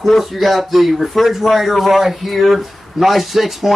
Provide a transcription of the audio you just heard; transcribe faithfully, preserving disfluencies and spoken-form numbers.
Of course, you got the refrigerator right here. Nice six point.